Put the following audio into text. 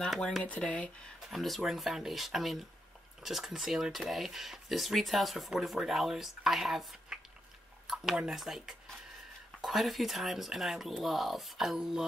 Not wearing it today. I'm just wearing foundation. I mean, just concealer today. This retails for $44. I have worn this like quite a few times, and I love